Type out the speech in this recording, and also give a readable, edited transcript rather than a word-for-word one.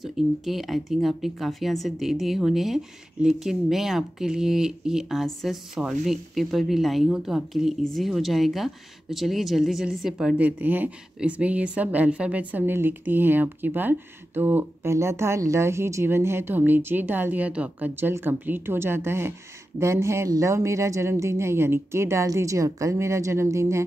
तो इनके I think आपने काफ़ी आंसर दे दिए होने हैं, लेकिन मैं आपके लिए ये answer solving paper भी लाई हूँ तो आपके लिए इजी हो जाएगा। तो चलिए जल्दी जल्दी से पढ़ देते हैं। तो इसमें ये सब अल्फ़ाबेट्स हमने लिख दिए हैं आपकी बार। तो पहला था ल ही जीवन है, तो हमने जे डाल दिया तो आपका जल कंप्लीट हो जाता है। Then है ल मेरा जन्मदिन है, यानी के डाल दीजिए और कल मेरा जन्मदिन है।